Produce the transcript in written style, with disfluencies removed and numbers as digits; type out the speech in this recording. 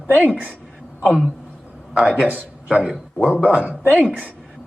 Thanks. Yes, Jianyu. Well done. Thanks.